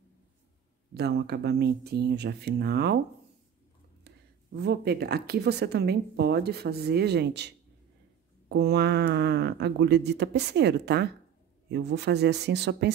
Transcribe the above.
Dá um acabamentinho já final. Vou pegar... Aqui você também pode fazer, gente, com a agulha de tapeceiro, tá? Eu vou fazer assim só pra